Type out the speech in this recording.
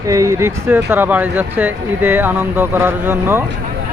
এই রিক্সে তারা বাড়ি যাচ্ছে ঈদে আনন্দ করার জন্য।